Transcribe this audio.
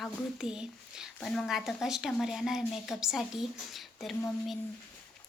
होते, पण मग आता कस्टमर येणार आहे मेकअपसाठी, तर मम्मी.